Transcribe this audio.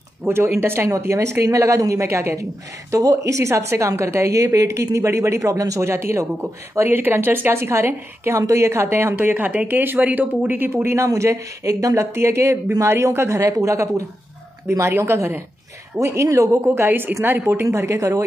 वो जो इंटेस्टाइन होती है, मैं स्क्रीन में लगा दूंगी मैं क्या कह रही हूँ, तो वो इस हिसाब से काम करता है। ये पेट की इतनी बड़ी बड़ी प्रॉब्लम्स हो जाती है लोगों को। और ये क्रंचर्स क्या सिखा रहे हैं कि हम तो ये खाते हैं, हम तो ये खाते हैं। केशवरी तो पूरी की पूरी ना मुझे एकदम लगती है कि बीमारियों का घर है, पूरा का पूरा बीमारियों का घर है। वो इन लोगों को गाइस इतना रिपोर्टिंग भर के करो।